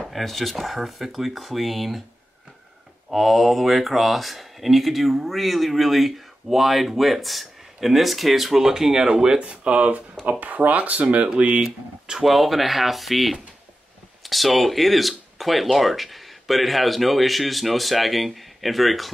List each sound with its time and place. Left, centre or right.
0.1 s speech: centre
3.1 s speech: centre
9.4 s speech: right
10.4 s speech: right
11.6 s speech: centre